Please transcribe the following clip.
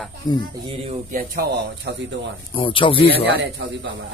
အရေးတွေကိုပြန်ခြောက်အောင်6စီးသုံးရတယ် ဟော6စီးဆိုတာ တဲ့6စီးပါမှာ။